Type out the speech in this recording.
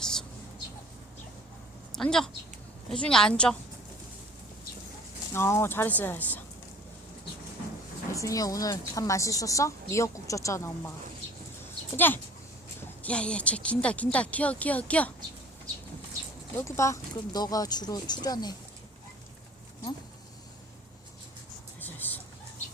앉아. 예준이 앉아. 어, 잘했어, 잘했어. 예준이 오늘 밥 맛있었어? 미역국 줬잖아, 엄마가. 그제? 야, 야, 쟤 긴다, 긴다. 기어, 기어, 기어. 여기 봐. 그럼 너가 주로 출연해. 응? 잘했어.